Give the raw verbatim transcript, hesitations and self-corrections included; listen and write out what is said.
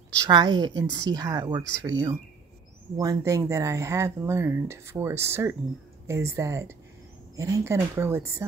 Try it and see how it works for you. One thing that I have learned for certain is that it ain't gonna grow itself.